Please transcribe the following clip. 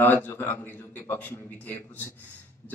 जो है अंग्रेजों के पक्ष में भी थे, कुछ।